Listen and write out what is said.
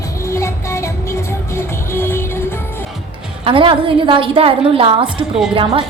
അങ്ങനെ അത് കഴിഞ്ഞ് ഇതായിരുന്നു ലാസ്റ്റ് പ്രോഗ്രാം.